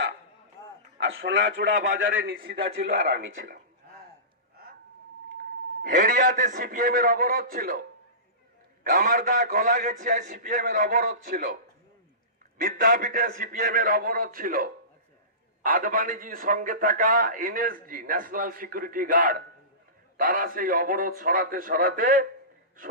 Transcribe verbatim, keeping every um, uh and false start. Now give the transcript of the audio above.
আর সোনাচূড়া বাজারে নিশিদা ছিল আর আমি ছিলাম। হেরিয়াতে সিপিএম এর অবরোধ ছিল, কামারদা কলাগেছিয়ায় সিপিএম এর অবরোধ ছিল, বিদ্যাপীঠে সিপিএম এর অবরোধ ছিল। আদবানিজির সঙ্গে থাকা NSG, national security guard, তারা সেই অবরোধ সরাতে সরাতে।